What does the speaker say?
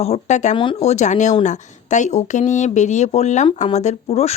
শহরটা কেমন ও জানেও না, তাই ওকে নিয়ে বেরিয়ে পড়লাম আমাদের পুরো।